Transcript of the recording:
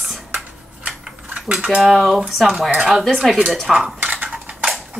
Would go somewhere. Oh, this might be the top.